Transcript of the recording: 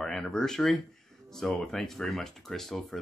Our anniversary. So thanks very much to Crystal for